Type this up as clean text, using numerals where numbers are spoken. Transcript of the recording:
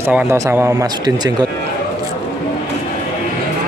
Tawanto sama Mas Udin Jenggot.